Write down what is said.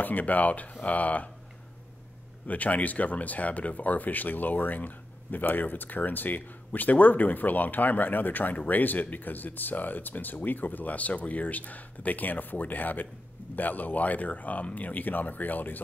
Talking about the Chinese government's habit of artificially lowering the value of its currency, which they were doing for a long time. Right now they're trying to raise it because it's been so weak over the last several years that they can't afford to have it that low either. Economic realities.